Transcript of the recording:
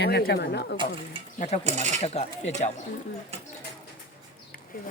နှစ်ထပ်ကိုမှ ဟုတ်နှစ်ထပ်ကိုမှတစ်ထပ်ကပြတ်ကြပါ။